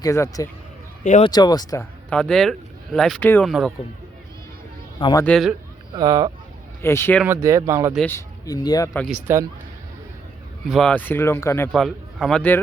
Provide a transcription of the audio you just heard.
যাচ্ছে। এ হচ্ছে অবস্থা, তাদের লাইফটাই অন্যরকম। আমাদের এশিয়ার মধ্যে বাংলাদেশ, ইন্ডিয়া, পাকিস্তান বা শ্রীলঙ্কা, নেপাল, আমাদের।